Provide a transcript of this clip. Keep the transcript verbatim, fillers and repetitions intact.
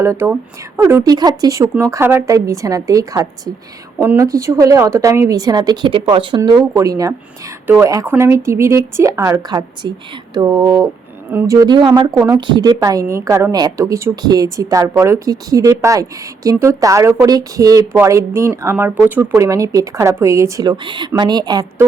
তো রুটি খাচ্ছি, শুকনো খাবার, তাই বিছানাতেই খাচ্ছি। অন্য কিছু হলে অতটা আমি বিছানাতে খেতে পছন্দও করি না। তো এখন আমি টিভি দেখছি আর খাচ্ছি। তো যদিও আমার কোনো খিদে পাইনি, কারণ এত কিছু খেয়েছি তারপরেও কি খিদে পাই? কিন্তু তার ওপরে খেয়ে পরের দিন আমার প্রচুর পরিমাণে পেট খারাপ হয়ে গেছিলো, মানে এত।